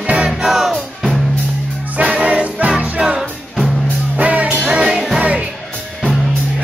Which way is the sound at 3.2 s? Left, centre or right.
Centre.